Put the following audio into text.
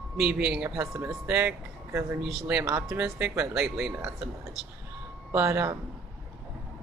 Me being a pessimistic, because I'm usually optimistic, but lately not so much. But.